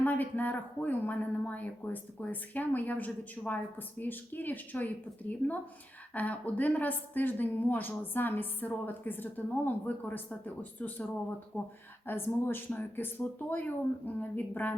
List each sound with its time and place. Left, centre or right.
0.0 s speech: left